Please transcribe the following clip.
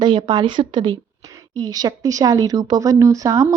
ದಯಪಾಲಿಸುತ್ತದೆ. ಈ ಶಕ್ತಿಶಾಲಿ ರೂಪವನ್ನು.